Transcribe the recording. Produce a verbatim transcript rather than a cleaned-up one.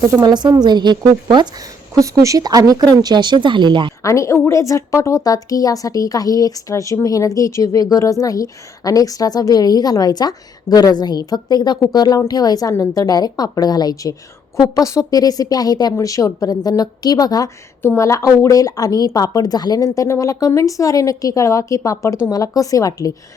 तर तुम्हाला समजेल हे खूपच खुसखुशीत आणि क्रंची असे झालेले आहे आणि एवढे झटपट होतात की यासाठी काही एक्स्ट्राची मेहनत घ्यायची वे गरज नाही आणि एक्स्ट्राचा वेळही घालवायचा गरज नाही. फक्त एकदा कुकर लावून ठेवायचा आणि नंतर डायरेक्ट पापड घालायचे. खूपच सोपी रेसिपी आहे, त्यामुळे शेवटपर्यंत नक्की बघा, तुम्हाला आवडेल. आणि पापड झाल्यानंतर मला कमेंट्सद्वारे नक्की कळवा की पापड तुम्हाला कसे वाटले.